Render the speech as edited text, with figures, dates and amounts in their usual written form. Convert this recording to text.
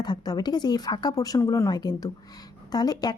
থাকতে হবে, ঠিক আছে? এই ফাঁকা পোর্শনগুলো নয় কিন্তু। তাহলে এক।